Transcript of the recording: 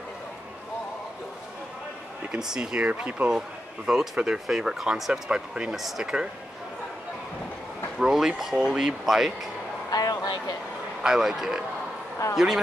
You can see here people vote for their favorite concept by putting a sticker. Roly-poly bike. I don't like it. I like it. You don't even